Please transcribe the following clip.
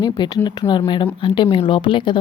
పెట్టినట్టున్నారు madam, అంటే మేము లోపలే కదా.